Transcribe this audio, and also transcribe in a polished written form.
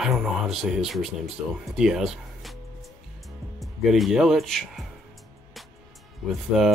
I don't know how to say his first name still. Diaz. Got a Yelich with